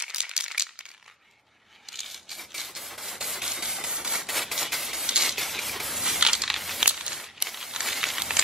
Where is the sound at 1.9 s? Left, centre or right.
Centre.